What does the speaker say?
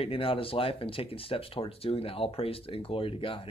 Straightening out his life and taking steps towards doing that. All praise and glory to God.